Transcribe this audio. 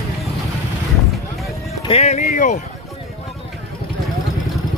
¡Qué lío!